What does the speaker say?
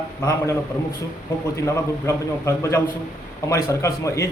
મહામંડળનો પ્રમુખ છું. હું પોતે નવા ગ્રુપ ગ્રામ પંચાયતમાં ફરજ બજાવું છું. અમારી સરકારમાં એ.